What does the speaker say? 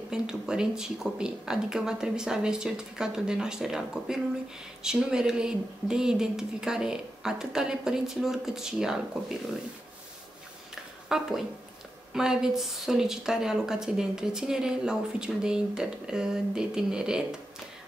Pentru părinți și copii, adică va trebui să aveți certificatul de naștere al copilului și numerele de identificare atât ale părinților cât și al copilului. Apoi, mai aveți solicitarea alocației de întreținere la oficiul de tineret.